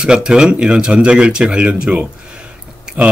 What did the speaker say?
같은 이런 전자결제 관련주,